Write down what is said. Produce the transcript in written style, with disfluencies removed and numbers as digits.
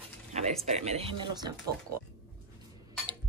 A ver, espérenme, déjenme los enfoco.